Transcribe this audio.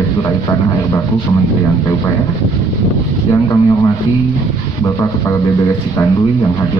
Direktur Air Tanah Air Baku Kementerian PUPR. Yang kami hormati Bapak Kepala BBLS Citanduy yang hadir